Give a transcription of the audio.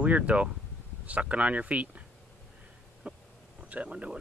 Weird though, sucking on your feet. What's that one doing?